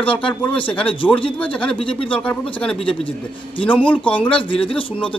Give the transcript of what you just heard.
দরকার পড়বে সেখানে জোর জিতবে, যেখানে বিজেপির দরকার পড়বে সেখানে বিজেপি জিতবে। তৃণমূল কংগ্রেস ধীরে ধীরে শূন্যতে।